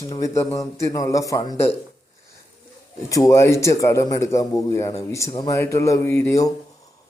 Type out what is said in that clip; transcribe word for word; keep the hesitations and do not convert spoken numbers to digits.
വിതരണത്തിനുള്ള fund ചൊവ്വാഴ്ച കടമെടുക്കാൻ പോവുകയാണ്. വിശദമായിട്ടുള്ള വീഡിയോ.